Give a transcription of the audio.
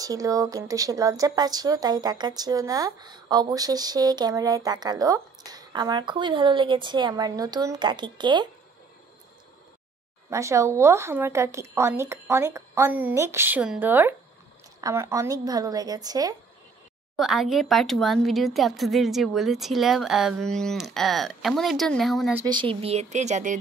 ছিল, কিন্তু সে লজ্জা পাচ্ছিল তাই তাকাচ্ছিল না। অবশেষে ক্যামেরায় তাকালো। আমার খুবই ভালো লেগেছে আমার নতুন কাকিকে। মাশাআল্লাহ, আমার কাকি অনেক অনেক অনেক সুন্দর, আমার অনেক ভালো লেগেছে। তো আগের পার্ট 1 ভিডিওতে আপনাদের যে বলেছিলাম এমন একজন মেহমান আসবে সেই বিয়েতে যাদের